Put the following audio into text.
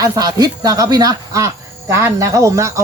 ารสาธิตนะครับพี่นะ การนะครับผมนะเอา